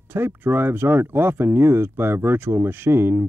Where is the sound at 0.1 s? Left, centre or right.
Right.